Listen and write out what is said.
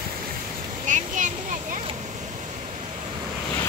लैंदे अंदर आ जा।